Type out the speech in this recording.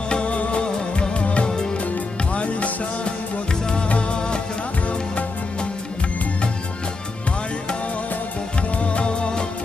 ای سنگ و صخره‌ام، ای آب و خاک.